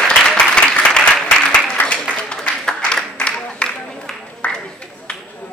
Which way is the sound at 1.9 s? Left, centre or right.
Centre.